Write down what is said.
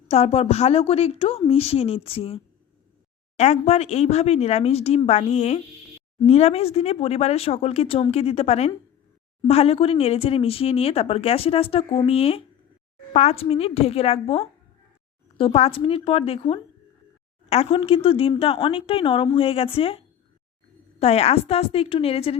তারপর ভালো করে একটু মিশিয়ে নিচ্ছি। একবার এইভাবে নিরামিষ ডিম বানিয়ে নিরামিষ দিনে পরিবারের সকলকে চমকে দিতে পারেন। ভালো করে নেড়েচেড়ে মিশিয়ে নিয়ে তারপর গ্যাসের আঁচটা কমিয়ে 5 মিনিট ঢেকে রাখবো। তো 5 মিনিট পর দেখুন এখন কিন্তু ডিমটা অনেকটাই নরম হয়ে গেছে। তাই আস্তে আস্তে একটু নেড়েচেড়ে।